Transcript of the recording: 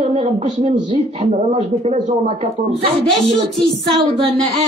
Nniɣ-am deg wasmi meẓẓiyet tḥemmel, à l'âge de 13 ans à 14 ans. Bṣeḥ d acu tt-yessawḍen,